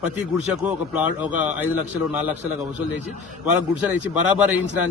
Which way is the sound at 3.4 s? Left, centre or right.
Centre.